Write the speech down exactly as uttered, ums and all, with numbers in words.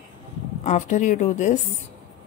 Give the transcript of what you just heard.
After you do this,